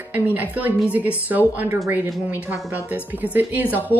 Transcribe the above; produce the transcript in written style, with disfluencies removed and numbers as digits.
I mean, I feel like music is so underrated when we talk about this because it is a whole